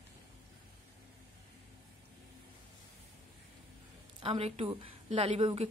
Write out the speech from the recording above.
আমরা একটু লালিবাবুকে।